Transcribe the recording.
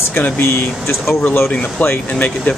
It's going to be just overloading the plate and make it difficult.